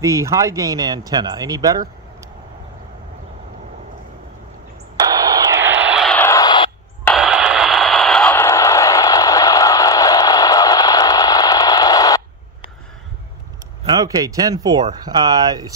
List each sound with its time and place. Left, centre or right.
0.0 s speech: centre
4.9 s a sound: centre
7.1 s radio: centre
13.8 s speech: centre